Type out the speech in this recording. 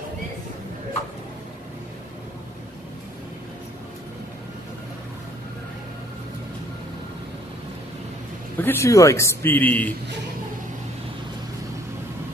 Look at you, like, speedy.